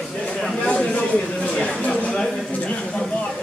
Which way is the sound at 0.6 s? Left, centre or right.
Left.